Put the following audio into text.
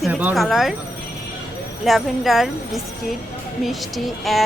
Colour, lavender, biscuit, মিষ্টি।